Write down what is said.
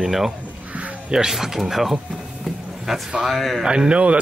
You know? You already fucking know. That's fire. I know, that's.